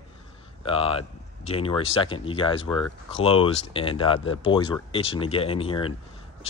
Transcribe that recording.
January 2nd, you guys were closed, and the boys were itching to get in here and